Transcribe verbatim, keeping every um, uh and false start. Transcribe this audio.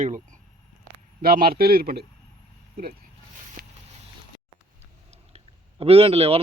ഉള്ളൂ. ഇതാ മരത്തിൽ ഇരിപ്പുണ്ട്. അപ്പോൾ ഇത് കണ്ടില്ലേ?